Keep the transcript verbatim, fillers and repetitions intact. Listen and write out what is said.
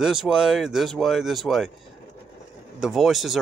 This way, this way, this way. The voices are.